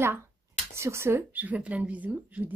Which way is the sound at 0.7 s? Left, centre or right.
Right.